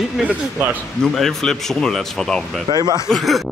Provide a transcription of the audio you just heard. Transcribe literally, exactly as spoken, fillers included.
Niet meer dat Lars, noem één flip zonder letters van het alfabet. Nee, maar...